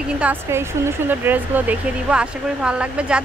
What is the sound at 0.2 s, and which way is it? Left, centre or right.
Speech, centre.